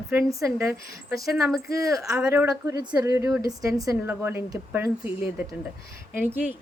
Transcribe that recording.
Friends ഉണ്ട്, പക്ഷെ നമുക്ക് അവരോടൊക്കെ ഒരു ചെറിയൊരു ഡിസ്റ്റൻസ് ഉള്ള പോലെ എനിക്കെപ്പോഴും ഫീൽ ചെയ്തിട്ടുണ്ട്. എനിക്ക്.